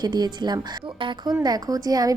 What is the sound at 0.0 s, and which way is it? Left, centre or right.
A woman's voice, right.